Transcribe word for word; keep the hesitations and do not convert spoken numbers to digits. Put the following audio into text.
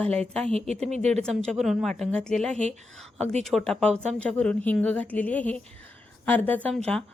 घालायचं आहे. इथं मी दीड चमचा भरून वाटण घातलेलं आहे. अगदी छोटा पाव चमचा भरून हिंग घातलेली आहे. अर्धा चमचा.